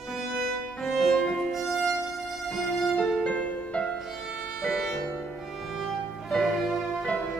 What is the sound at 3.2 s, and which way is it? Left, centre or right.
Music, left.